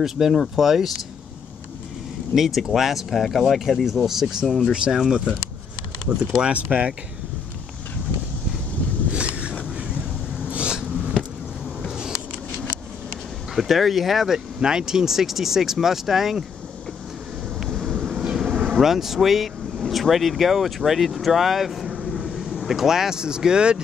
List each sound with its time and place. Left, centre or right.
0.0 s speech: centre
2.3 s speech: centre
4.5 s speech: centre
6.5 s speech: right
9.1 s vehicle: right
10.4 s a sound: right
13.6 s speech: centre
14.6 s speech: centre
17.6 s vehicle: centre
18.1 s vehicle: centre
18.7 s speech: centre